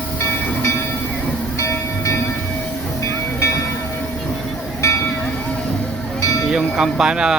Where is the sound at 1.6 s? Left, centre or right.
Left.